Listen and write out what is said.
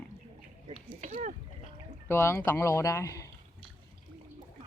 ตัวตั้ง2 โลได้